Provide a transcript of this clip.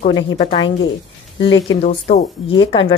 को नहीं बताएंगे। लेकिन दोस्तों, ये।